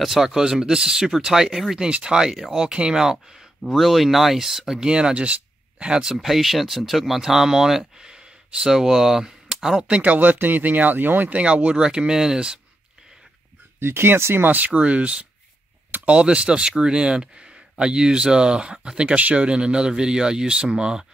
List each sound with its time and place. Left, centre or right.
0.0 s speech: centre
1.9 s speech: centre
4.8 s speech: centre
6.2 s speech: centre
9.8 s speech: right; by 12.5 s centre
13.7 s speech: right
14.7 s speech: right